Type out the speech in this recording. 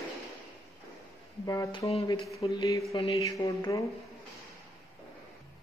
Bathroom with fully furnished wardrobe.